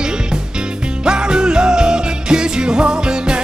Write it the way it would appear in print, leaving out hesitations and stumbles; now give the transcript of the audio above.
I love to kiss you home.